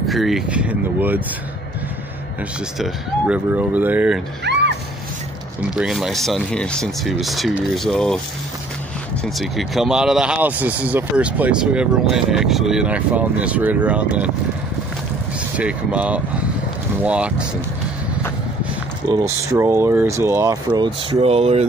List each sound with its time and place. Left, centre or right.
0.0 s speech: centre
2.8 s speech: centre
4.5 s music: right
5.6 s speech: centre
9.2 s speech: centre
15.5 s speech: centre
19.0 s speech: centre